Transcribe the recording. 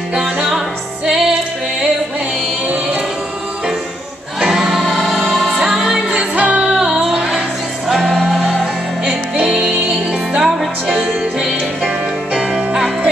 Gone our separate ways. Times is hard and things are changing. I